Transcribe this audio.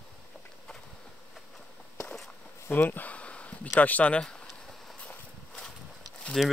Bunun birkaç tane demir.